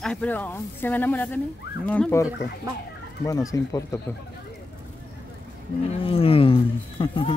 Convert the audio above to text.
Ay, pero ¿se va a enamorar de mí? No importa. Va. Bueno, sí importa, pues.